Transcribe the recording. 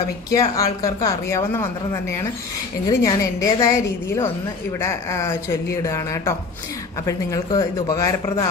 മിക്ക ആൾക്കാർക്കും അറിയാവുന്ന മന്ത്രം തന്നെയാണ്. എങ്കിലും ഞാൻ എന്റേതായ രീതിയിൽ ഒന്ന് ഇവിടെ ചൊല്ലിയിടുകയാണ് കേട്ടോ. അപ്പോൾ നിങ്ങൾക്ക് ഇത് ഉപകാരപ്രദം.